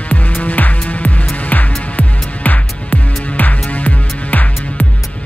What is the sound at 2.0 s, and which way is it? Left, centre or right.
Music, left.